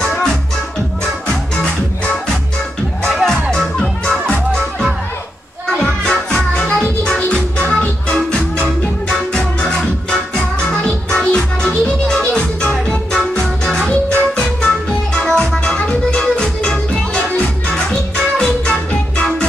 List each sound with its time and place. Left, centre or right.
0.0 s music: centre
3.0 s music: centre
7.5 s music: left